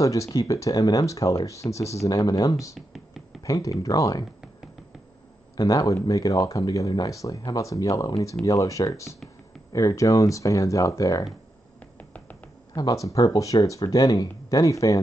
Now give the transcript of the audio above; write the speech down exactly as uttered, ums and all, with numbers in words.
Just keep it to Eminem's colors, since this is an Eminem's painting drawing. And that would make it all come together nicely. How about some yellow? We need some yellow shirts. Eric Jones fans out there. How about some purple shirts for Denny? Denny fans.